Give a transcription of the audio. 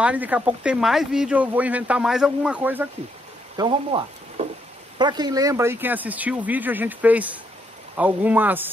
Daqui a pouco tem mais vídeo, eu vou inventar mais alguma coisa aqui. Então vamos lá. Para quem lembra aí, quem assistiu o vídeo, a gente fez algumas.